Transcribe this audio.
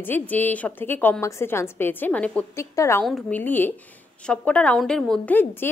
যে সব থেকে কম মার্কসে চান্স পেয়েছে, মানে প্রত্যেকটা রাউন্ড মিলিয়ে সবকটা রাউন্ডের মধ্যে যে